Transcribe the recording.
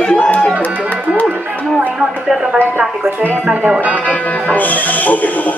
I know, I know, es que estoy atrapada en tráfico. Estoy en un par de horas, ¿ok? Bye. Ok, mamá.